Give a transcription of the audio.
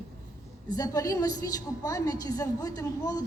Запалімо свічку пам'яті за вбитим голодом.